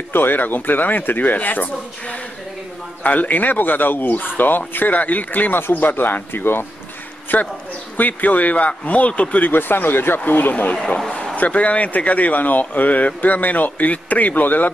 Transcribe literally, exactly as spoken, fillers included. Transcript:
Era completamente diverso. Diverso. In epoca d'Augusto c'era il clima subatlantico, cioè qui pioveva molto più di quest'anno che ha già piovuto molto, cioè praticamente cadevano eh, più o meno il triplo della